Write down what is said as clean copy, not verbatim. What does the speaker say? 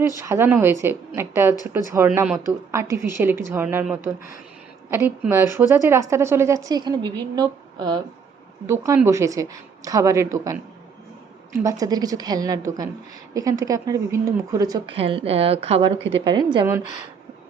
সাজানো হয়েছে একটা ছোট্ট ঝর্ণা মতো, আর্টিফিশিয়াল একটি ঝর্ণার মতন। আর এই সোজা যে রাস্তাটা চলে যাচ্ছে, এখানে বিভিন্ন দোকান বসেছে, খাবারের দোকান, বাচ্চাদের কিছু খেলনার দোকান। এখান থেকে আপনারা বিভিন্ন মুখরোচক খাবারও খেতে পারেন, যেমন।